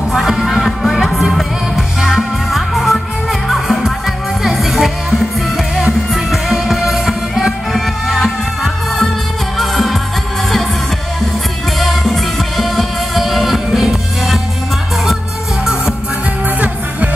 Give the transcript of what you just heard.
มาได้อายบ่ยอมสิเปแค่อายได้มาก็อ่อนเอแล้วมาได้หัวใจสิเพสิเพสิเพ แค่อายได้มาก็อ่อนเอแล้วมาได้หัวใจสิเพสิเพสิเพ แค่อายได้มาก็อ่อนเอแล้วมาได้หัวใจสิเพ